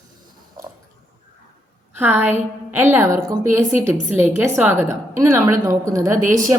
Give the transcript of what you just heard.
Hi, എല്ലാവർക്കും PSC ടിപ്സിലേക്ക് സ്വാഗതം. ഇന്ന് നമ്മൾ നോക്കുന്നത് ദേശീയ